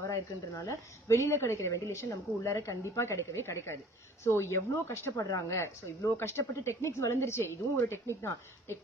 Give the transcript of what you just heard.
இருக்குன்றனால வெளியில கிடைக்கிற வென்டிலேஷன் நமக்கு உள்ளார கண்டிப்பா கிடைக்கவே கிடைக்காது. ஸோ எவ்வளோ கஷ்டப்படுறாங்க. ஸோ இவ்வளோ கஷ்டப்பட்டு டெக்னிக்ஸ் வளர்ந்துருச்சு. இதுவும் ஒரு டெக்னிக் தான்.